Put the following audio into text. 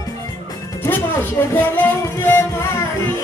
Túmọ̀ ṣògo ọlọ́run ní ó máa rí.